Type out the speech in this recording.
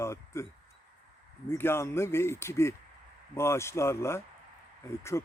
Attı. Müge Anlı ve ekibi bağışlarla.